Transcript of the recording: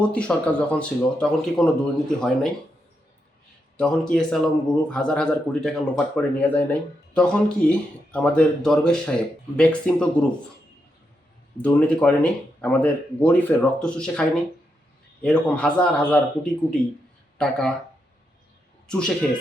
পূর্ববর্তী সরকার যখন ছিল তখন কি কোনো দুর্নীতি হয় নাই? তখন কি এস আলম গ্রুপ হাজার হাজার কোটি টাকা লোপাট করে নিয়ে যায় নাই? তখন কি আমাদের দরবেশ সাহেব বেক্সিমকো গ্রুপ দুর্নীতি করেনি? আমাদের গরিবের রক্ত চুষে খায়নি? এরকম হাজার হাজার কোটি কোটি টাকা চুষে খেয়েছে।